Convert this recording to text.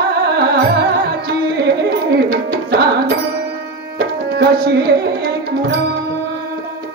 सांगू कशी कुणा.